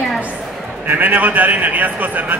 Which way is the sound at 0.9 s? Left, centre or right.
Right.